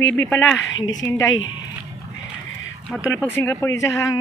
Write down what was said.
Bibi pala, hindi si Inday. Mato na pag Singapore isahang.